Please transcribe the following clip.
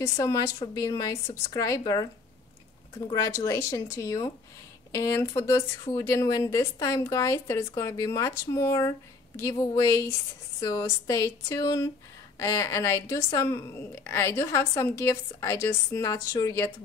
You so much for being my subscriber. Congratulations to you. And for those who didn't win this time, guys, there is going to be much more giveaways, so stay tuned. And I do have some gifts. I just not sure yet.